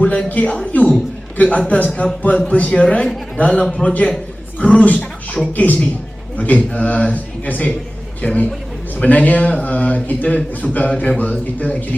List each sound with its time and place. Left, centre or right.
0.0 s a man's voice: left